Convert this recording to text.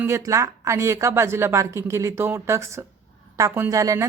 घेतला आणि एका बाजूला मार्किंग केली. तो टक्स टाकून झाल्यानंतर.